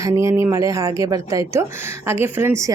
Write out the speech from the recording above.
ಹನಿ ಹನಿ ಮಳೆ ಹಾಗೆ ಬರ್ತಾಯಿತ್ತು. ಹಾಗೆ ಫ್ರೆಂಡ್ಸ್.